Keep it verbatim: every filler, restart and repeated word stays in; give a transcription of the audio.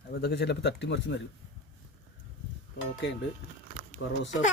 അപ്പോൾ ഇതൊക്കെ ചിലപ്പോൾ തട്ടിമറിച്ച് തരും. ഓക്കെ ഉണ്ട്. റോസ.